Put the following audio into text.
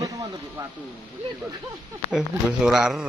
Wis ora.